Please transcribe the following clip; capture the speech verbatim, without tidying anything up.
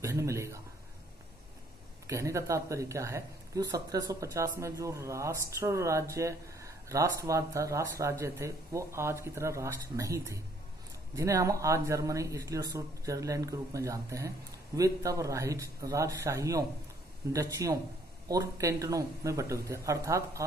भिन्न मिलेगा। कहने का तात्पर्य क्या है कि सत्रह सौ पचास में जो राष्ट्र राज्य राष्ट्रवाद था, राष्ट्र राज्य थे, वो आज की तरह राष्ट्र नहीं थे। जिन्हें हम आज जर्मनी, इटली और स्विट्जरलैंड के रूप में जानते हैं, वे तब राजशाहियों, डचियों और कैंटनों में बटे हुए थे। अर्थात।